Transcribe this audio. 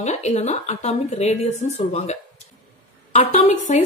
இல்லைன்னா அட்டாமிக் ரேடியஸ்னு சொல்லுவாங்க. Atomic size.